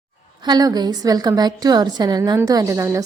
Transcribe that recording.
Hello guys, welcome back to our channel Nandu and Navnas.